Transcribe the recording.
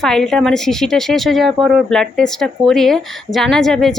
ফাইলটা মানে শিশিটা শেষ হয়ে যাওয়ার পর ওর ব্লাড টেস্টটা করিয়ে জানা যাবে।